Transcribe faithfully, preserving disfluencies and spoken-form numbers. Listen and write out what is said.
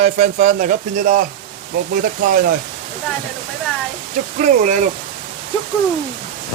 แฟนๆหน่อยครับพิญญดาบอกมือทักทายหน่อย บ๊ายบายเลยลูกบ๊ายบาย จุกกรูเลยลูก จุกกรู